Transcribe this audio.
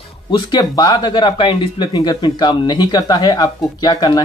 उसके बाद अगर आपका in display fingerprint काम नहीं करता है, आपको क्या करना